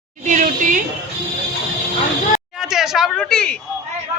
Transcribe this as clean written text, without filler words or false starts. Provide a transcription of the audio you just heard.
দিদি রুটি আছে, সব রুটি।